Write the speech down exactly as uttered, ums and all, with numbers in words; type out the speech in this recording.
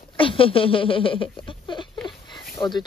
어제.